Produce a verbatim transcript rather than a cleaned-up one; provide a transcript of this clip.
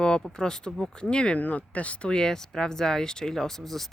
Bo po prostu Bóg, nie wiem, no testuje, sprawdza jeszcze, ile osób zostało.